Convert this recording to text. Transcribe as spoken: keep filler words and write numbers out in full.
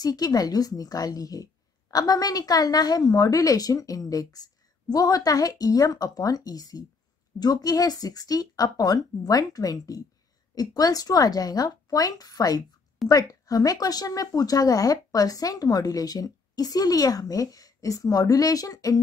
सी की वैल्यूज निकाल ली है। अब हमें निकालना है मॉड्यूलेशन इंडेक्स, वो होता है E M upon E C, जो कि है sixty upon one twenty equals to आ जाएगा point five. But हमें क्वेश्चन में पूछा गया है परसेंट मॉड्यूलेशन, इसीलिए हमें इस मॉड्यूलेशन।